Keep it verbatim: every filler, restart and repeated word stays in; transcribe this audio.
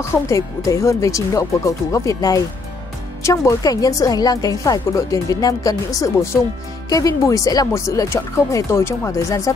Không thể cụ thể hơn về trình độ của cầu thủ gốc Việt này. Trong bối cảnh nhân sự hành lang cánh phải của đội tuyển Việt Nam cần những sự bổ sung, Kevin Bùi sẽ là một sự lựa chọn không hề tồi trong khoảng thời gian sắp.